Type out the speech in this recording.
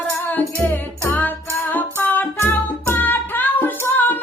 আগে টাকা পাঠাও পাঠাও।